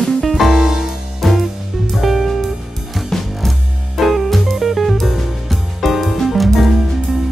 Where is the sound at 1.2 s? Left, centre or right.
Centre.